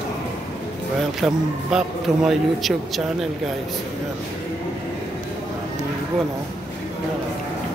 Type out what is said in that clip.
Welcome back to my YouTube channel, guys. Ayan. Ang ibon, no? Ayan.